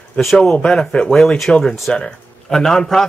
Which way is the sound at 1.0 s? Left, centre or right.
Centre.